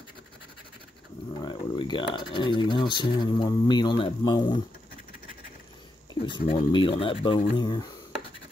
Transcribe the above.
All right, what do we got? Anything else here? Any more meat on that bone? Give us some more meat on that bone here.